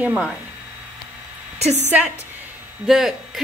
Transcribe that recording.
To set the